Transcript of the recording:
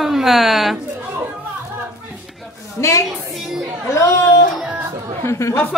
Next. Hello. What?